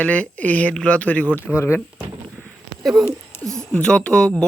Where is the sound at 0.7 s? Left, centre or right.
Left.